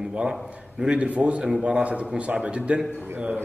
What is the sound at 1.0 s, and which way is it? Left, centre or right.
A man's voice, right.